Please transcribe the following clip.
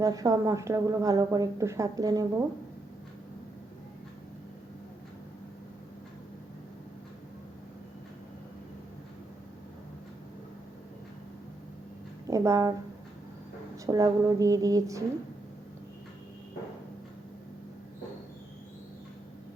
এবার সব মশলাগুলো ভালো করে একটু সাঁতলে নেব। এবার ছোলাগুলো দিয়ে দিয়েছি।